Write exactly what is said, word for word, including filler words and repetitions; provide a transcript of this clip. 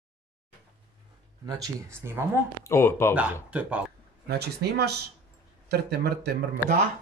Znači, snimamo. Ovo je pauza. Da, to je pauza. Znači, snimaš, trte, mrte, mrme. Da.